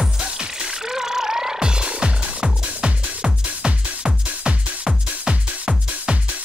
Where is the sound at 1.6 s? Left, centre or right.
Right.